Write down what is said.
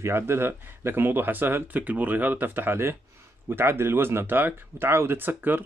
يعدلها، لكن موضوعها سهل. تفك البرغي هذا، تفتح عليه وتعدل الوزن بتاعك وتعاود تسكر.